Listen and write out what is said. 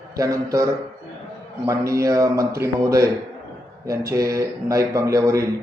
त्यानंतर माननीय मंत्री महोदय यांचे नाईक बंगल्यावरील.